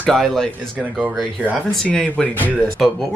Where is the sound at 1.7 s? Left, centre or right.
Centre.